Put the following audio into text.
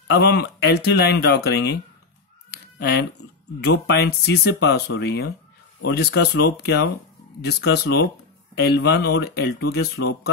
अब हम L3 line draw करेंगे एंड जो पॉइंट C से पास हो रही है और जिसका स्लोप क्या हो, जिसका स्लोप L1 और L2 के स्लोप का।